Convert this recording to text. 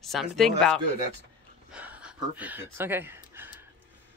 Something to think about. That's good. That's perfect. It's okay.